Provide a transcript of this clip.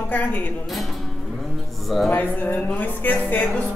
Carreiro, né? Exato. Mas não esquecer dos